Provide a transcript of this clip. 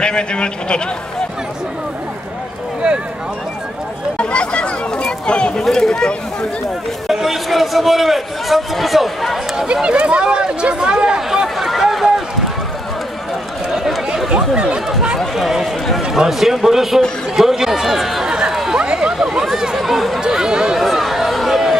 Време 2 минути по точка. Той иска да се бори, бе. Той сам се писал. Асен Борисов, Георги.